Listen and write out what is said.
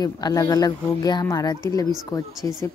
अलग अलग हो गया हमारा तिल। अब इसको अच्छे से।